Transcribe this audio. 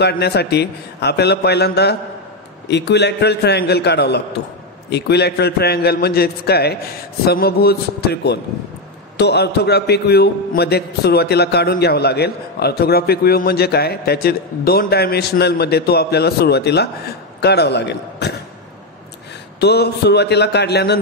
काढण्यासाठी आपल्याला पहिल्यांदा इक्विलॅटरल ट्रायंगल काढावा लागतो. इक्विलॅटरल ट्रायंगल म्हणजेच काय? समभुज त्रिकोण. तो ऑर्थोग्राफिक व्ह्यूमध्ये सुरुवातीला काढून घ्यावा लागेल. ऑर्थोग्राफिक व्ह्यू म्हणजे काय? त्याचे दोन डायमेन्शनलमध्ये तो आपल्याला सुरुवातीला काढावा लागेल. तो सुरुवातीला काढल्यानंतर.